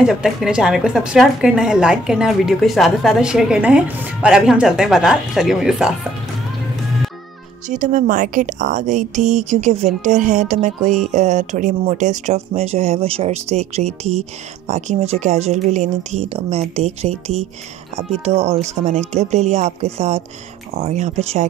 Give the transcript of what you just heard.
जब तक मेरे चैनल को सब्सक्राइब करना है, लाइक करना है, वीडियो को ज़्यादा से ज़्यादा शेयर करना है। और अभी हम चलते हैं बाज़ार, चलिए मेरे साथ साथ। जी तो मैं मार्केट आ गई थी क्योंकि विंटर है तो मैं कोई थोड़ी मोटे स्टफ़ में जो है वो शर्ट्स देख रही थी, बाकी मुझे कैजुअल भी लेनी थी तो मैं देख रही थी अभी तो, और उसका मैंने क्लिप ले लिया आपके साथ। और यहाँ पे चाय।